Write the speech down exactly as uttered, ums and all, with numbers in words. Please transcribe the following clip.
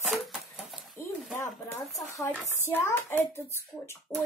И добраться, хотя этот скотч